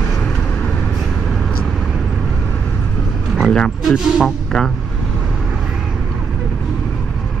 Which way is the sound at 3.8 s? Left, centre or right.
Centre.